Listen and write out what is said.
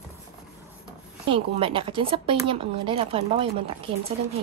Hàng của bạn đặt ở trên Shopee nha mọi người. Đây là phần bao bì mình tặng kèm sau đơn hàng.